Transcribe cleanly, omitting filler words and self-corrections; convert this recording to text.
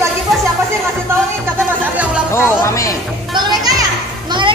Lagi pula siapa sih yang ngasih tahu nih kata Mas Arya ulang tahun? Oh, Mami. Bang Reka ya? Bang.